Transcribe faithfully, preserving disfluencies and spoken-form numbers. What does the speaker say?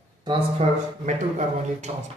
Transfer metal carbonyl transfer.